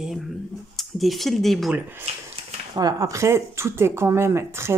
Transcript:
des fils des boules. Voilà, après, tout est quand même très